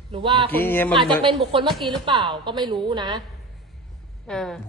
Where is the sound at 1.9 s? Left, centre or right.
Centre.